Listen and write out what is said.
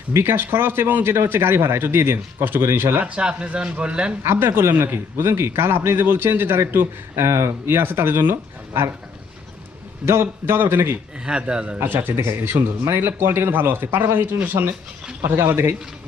বিকাশ খরচ এবং যেটা হচ্ছে গাড়ি ভাড়া একটু দিয়ে দিন কষ্ট করে ইনশাল্লাহ। আচ্ছা, আপনি যেমন বললেন। আবদার করলাম নাকি, বুঝলেন কি? কারণ আপনি যে বলছেন যে যারা একটু ইয়ে আছে তাদের জন্য, আর দেওয়া যাবে নাকি? হ্যাঁ, দেওয়া যাবে। আচ্ছা আচ্ছা, দেখাই, এই সুন্দর, মানে এগুলো কোয়ালিটি কিন্তু ভালো আছে। পাঠাপাশি একটু সামনে পাঠাকে আবার দেখাই।